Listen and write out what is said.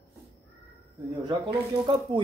Entendeu? Já coloquei o capuz.